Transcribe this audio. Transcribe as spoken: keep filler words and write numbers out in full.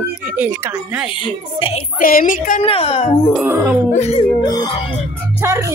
El canal diez. Este es mi canal. Wow. Charlie.